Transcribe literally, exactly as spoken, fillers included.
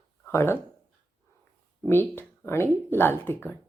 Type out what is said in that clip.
हळद, मीठ आणि लाल तिखट.